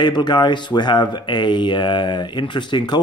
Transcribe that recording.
Table, guys, we have a interesting.